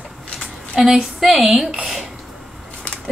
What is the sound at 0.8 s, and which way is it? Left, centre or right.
Speech, centre.